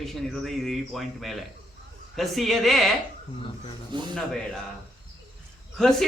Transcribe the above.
ಇರೋದೇ ಈ ಪಾಯಿಂಟ್ ಮೇಲೆ. ಹಸಿಯದೆ ಉಣ್ಣಬೇಡ. ಹಸಿ.